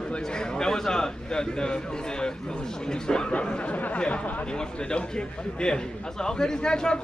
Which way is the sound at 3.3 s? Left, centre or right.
Left.